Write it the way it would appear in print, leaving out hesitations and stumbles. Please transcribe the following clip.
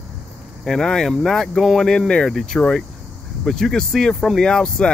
And I am not going in there, Detroit. But you can see it from the outside.